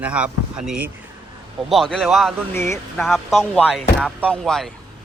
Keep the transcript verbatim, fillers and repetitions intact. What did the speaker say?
นะครับคันนี้ ผมบอกได้เลยว่ารุ่นนี้นะครับต้องไวนะครับต้องไว